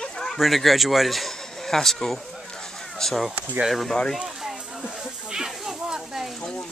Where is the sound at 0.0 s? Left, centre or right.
Centre.